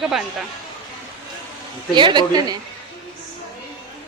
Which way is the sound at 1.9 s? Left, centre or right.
Centre.